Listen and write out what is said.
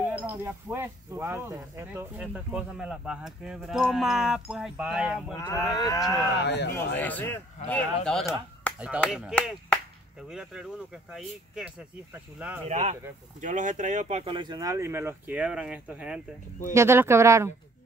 Los había puesto. Walter, estas cosas me las vas a quebrar. Toma, pues ahí está. Vaya, muchas gracias. Ahí está otro. Ahí está otro. ¿Qué? Te voy a traer uno que está ahí, que ese sí está chulado. Mira, yo los he traído para coleccionar y me los quiebran esta gente. Ya te los quebraron.